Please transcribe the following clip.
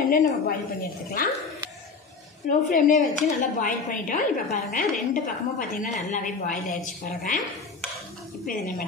நம்ம பாயில் பண்ணி எடுத்துக்கலாம். லோ ஃப்ளேம்லேயே வச்சு நல்லா பாயில் பண்ணிட்டோம். இப்போ பாருங்கள், ரெண்டு பக்கமும் பார்த்திங்கன்னா நல்லாவே பாயில் ஆகிடுச்சு பாருங்கள். இப்போ இதை நம்ம